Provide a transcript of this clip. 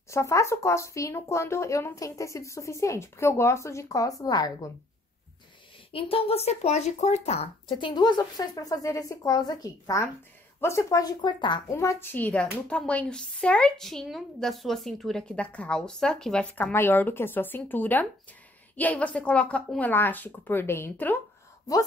Só faço cos fino quando eu não tenho tecido suficiente, porque eu gosto de cos largo. Então, você pode cortar. Você tem duas opções pra fazer esse cos aqui, tá? Você pode cortar uma tira no tamanho certinho da sua cintura aqui da calça, que vai ficar maior do que a sua cintura. E aí, você coloca um elástico por dentro.